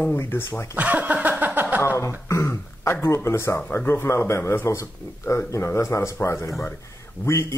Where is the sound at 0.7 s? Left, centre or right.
Right.